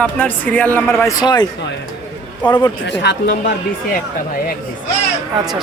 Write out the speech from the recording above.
আপনার serial number ভাই 6। পরবর্তীতে 7 নম্বর বিসি একটা ভাই, এক বিসি। আচ্ছা।